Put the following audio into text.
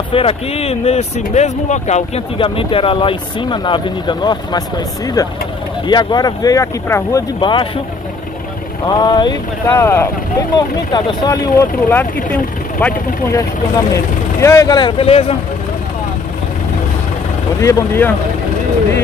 Feira aqui nesse mesmo local, que antigamente era lá em cima, na Avenida Norte, mais conhecida, e agora veio aqui para a rua de baixo. Aí tá bem movimentado, é só ali o outro lado que tem um baita com congestionamento. E aí, galera, beleza? Bom dia, bom dia. Bom dia.